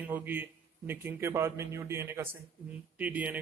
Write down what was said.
होगी, निकिंग के बाद में न्यू डीएनए का, टीडीएनए।